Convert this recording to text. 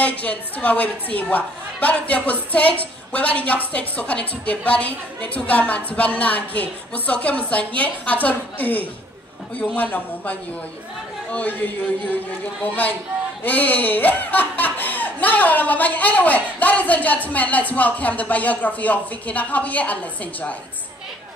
Legends tubawa ebitiibwa. Baludde ku stage, bwe balinnya ku stage sooka ne tudda ebbali ne tugamba nti bannange musooke muzannye ate oyo omwana mumanyi oyo oyo mumanyi n'abalala bamanyi. Anyway, ladies and gentlemen, let's welcome the biography of Vicky Nakabuye and let's enjoy it.